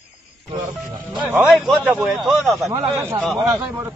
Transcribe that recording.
হয়, ক'ত যাব? থ না।